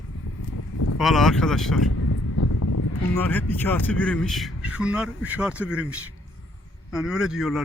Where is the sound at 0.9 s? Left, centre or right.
Centre.